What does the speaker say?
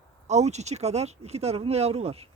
Avuç içi kadar iki tarafında yavru var.